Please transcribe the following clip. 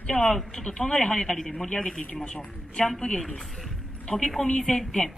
じゃあ、ちょっと飛んだり跳ねたりで盛り上げていきましょう。ジャンプ芸です。飛び込み前転。